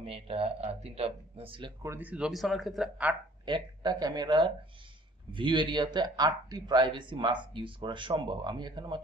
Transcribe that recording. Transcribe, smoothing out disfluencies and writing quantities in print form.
আমি এটা তিনটা সিলেক্ট করে দিচ্ছি। জবিসনের ক্ষেত্রে একটা ক্যামেরার ভিউ এরিয়াতে 8টি privacy mask use করা সম্ভব। আমি এখানে মাত্র